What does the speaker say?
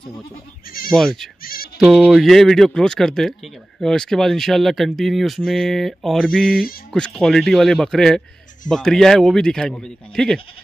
हो चुका है। बहुत अच्छा। तो ये वीडियो क्लोज करते हैं। ठीक है भाई। और इसके बाद इंशाल्लाह कंटिन्यू उसमें और भी कुछ क्वालिटी वाले बकरे हैं, बकरियां है, वो भी दिखाएंगे। ठीक है।